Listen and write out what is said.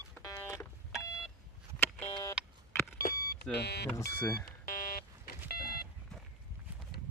Ja, ich hab's gesehen.